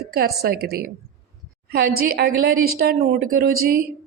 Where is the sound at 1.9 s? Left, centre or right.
Right.